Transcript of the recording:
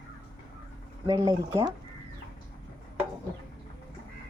വെള്ളരിക്ക.